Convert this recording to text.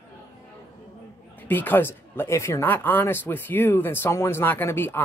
Because if you're not honest with you, then someone's not going to be